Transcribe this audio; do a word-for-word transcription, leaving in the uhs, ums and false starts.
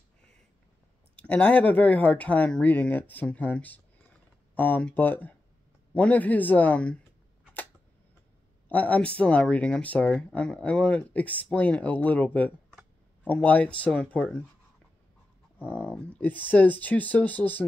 And I have a very hard time reading it sometimes. Um, but one of his, um, I, I'm still not reading, I'm sorry. I'm, I want to explain it a little bit on why it's so important. Um, it says two socialists